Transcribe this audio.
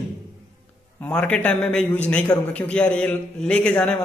Market time में मैं use नहीं करूंगा, क्योंकि यार ये लेके जाने वाला।